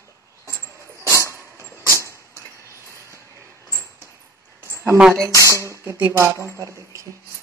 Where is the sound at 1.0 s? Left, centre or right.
Right.